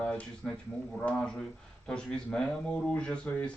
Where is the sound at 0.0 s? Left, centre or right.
Centre.